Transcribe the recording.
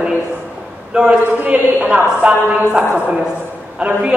Laura is clearly an outstanding saxophonist and a real